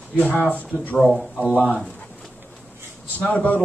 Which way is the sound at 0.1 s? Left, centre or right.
Left.